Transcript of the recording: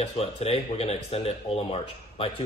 Guess what? Today, we're gonna extend it all of March. Buy two.